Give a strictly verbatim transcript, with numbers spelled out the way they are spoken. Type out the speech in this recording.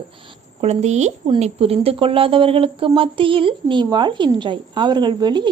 குழந்தையே, உன்னை புரிந்து கொள்ளாதவர்களுக்கு மத்தியில் நீ வாழ்கின்றாய். அவர்கள் வெளியில்.